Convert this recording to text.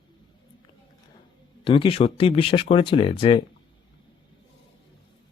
তুমি কি সত্যিই বিশ্বাস করেছিলে যে?